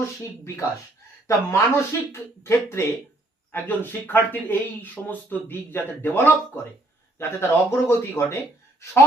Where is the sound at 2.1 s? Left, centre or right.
Left.